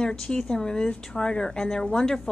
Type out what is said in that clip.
Their teeth and remove tartar, and they're wonderful.